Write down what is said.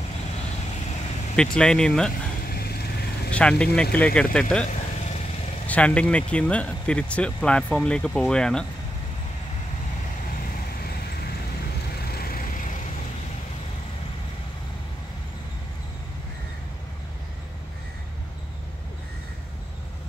Pit ലൈനിൽ നിന്ന് shunting നെക്കിലേക്ക് എടുത്തിട്ട് ഷണ്ടിങ് നെക്കിൽ നിന്ന് തിരിച്ച് പ്ലാറ്റ്ഫോമിലേക്ക് പോവുകയാണ്.